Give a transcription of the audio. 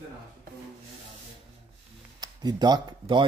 Die dak, daai.